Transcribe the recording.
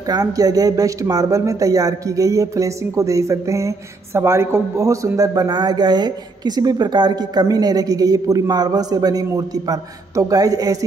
काम किया गया है, बेस्ट मार्बल में तैयार की गई है। फ्लेशिंग को देख सकते हैं, सवारी को बहुत सुंदर बनाया गया है, किसी भी प्रकार की कमी नहीं रखी गई है पूरी मार्बल से बनी मूर्ति पर। तो गाइज ऐसी।